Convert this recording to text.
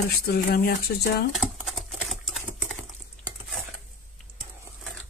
Qarışdırıram yaxşıca.